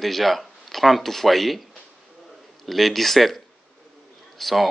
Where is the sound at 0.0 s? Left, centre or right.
Centre.